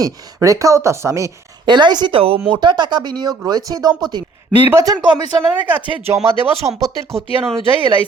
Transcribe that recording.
রেখা ও তার স্বামী। এলআইসিতেও মোটা টাকা বিনিয়োগ রয়েছে এই দম্পতি। নির্বাচন কমিশনারের কাছে জমা দেওয়া সম্পত্তির খতিয়ান অনুযায়ী এলআইসি।